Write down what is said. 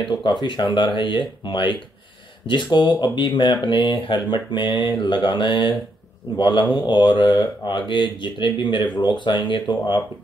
तो काफ़ी शानदार है ये माइक, जिसको अभी मैं अपने हेलमेट में लगाने वाला हूँ। और आगे जितने भी मेरे व्लॉग्स आएंगे तो आप